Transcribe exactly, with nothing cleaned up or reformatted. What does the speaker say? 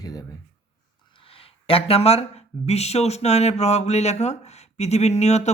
যাবে। এক নাম্বার, বিশ্ব উষ্ণায়নের প্রভাবগুলি লেখো। পৃথিবীর নিয়ত।